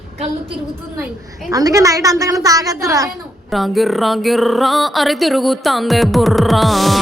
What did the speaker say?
కళ్ళు తిరుగుతున్నాయి. అందుకే నైట్ అంతగానో తాగద్దురా. గిర్రా గిర్రా అరే తిరుగుతాందే బుర్రా.